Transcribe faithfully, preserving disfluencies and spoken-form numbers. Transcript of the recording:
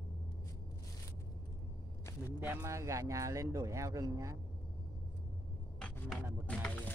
Mình đem gà nhà lên đổi heo rừng nhá. Hôm nay là một ngày.